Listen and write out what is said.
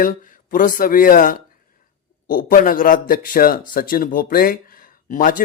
ಪುರಸಭೆಯ ಉಪನಗರಾಧ್ಯಕ್ಷ ಸಚಿನ್ ಭೋಪ್ಳೆ, ಮಾಜಿ.